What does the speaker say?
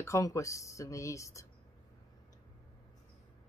Conquests in the East.